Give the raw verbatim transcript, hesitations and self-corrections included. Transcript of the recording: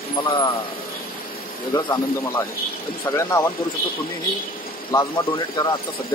मला वेगळाच आनंद मला आहे. तर मी सगळ्यांना आवाहन करू शकतो, तुम्हीही प्लाझ्मा डोनेट करा. आता सध्या.